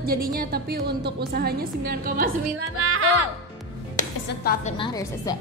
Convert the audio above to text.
Jadinya, tapi untuk usahanya 9,9 lah. It's the thought that matters. It's the